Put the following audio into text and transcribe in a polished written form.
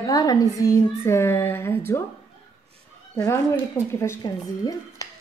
دابا راني زينت هادو، دابا نوريكم كيفاش كنزين.